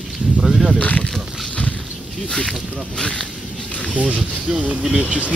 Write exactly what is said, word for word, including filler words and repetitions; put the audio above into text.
Проверяли вы по штрафу? Чистый по штрафу. Хуже. Все, вы были честны.